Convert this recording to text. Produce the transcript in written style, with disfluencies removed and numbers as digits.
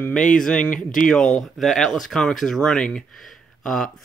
Amazing deal that Atlas Comics is running.